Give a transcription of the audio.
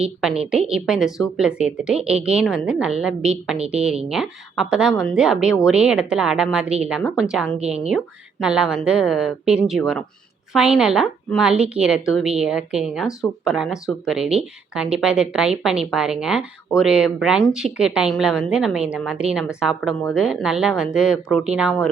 Beat பண்ணிவிட்டு இப்போ இந்த சூப்பில் சேர்த்துட்டு எகெயின் வந்து நல்லா பீட் பண்ணிகிட்டே இருங்க. அப்போ தான் வந்து அப்படியே ஒரே இடத்துல அடை மாதிரி இல்லாமல் கொஞ்சம் அங்கேயும் இங்கேயும் நல்லா வந்து பிரிஞ்சு வரும். ஃபைனலாக மல்லிக்கீரை தூவி இறக்குனீங்கன்னா சூப்பரான சூப் ரெடி. கண்டிப்பாக இதை ட்ரை பண்ணி பாருங்கள். ஒரு ப்ரன்ச்சுக்கு டைமில் வந்து நம்ம இந்த மாதிரி நம்ம சாப்பிடும் போது நல்லா வந்து ப்ரோட்டீனாகவும் இருக்கும்.